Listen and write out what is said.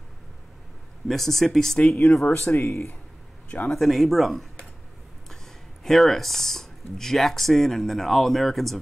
Mississippi State University, Jonathan Abram. Harris, Jackson, and then an All-Americans of